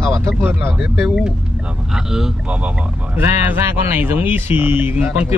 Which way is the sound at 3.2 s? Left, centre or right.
Right.